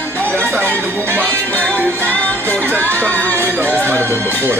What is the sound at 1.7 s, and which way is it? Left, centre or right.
Music, left.